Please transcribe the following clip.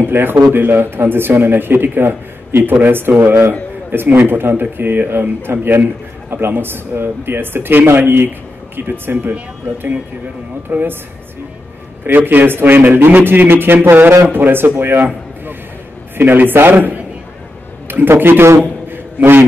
Complejo de la transición energética y por esto es muy importante que también hablamos de este tema y keep it simple. Pero tengo que ver una otra vez. ¿Sí? Creo que estoy en el límite de mi tiempo ahora, por eso voy a finalizar un poquito muy.